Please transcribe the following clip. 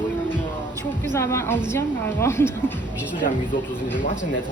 Çok güzel, ben alacağım galiba ondan. Bir şey söyleyeceğim, %30 indirim varsa net.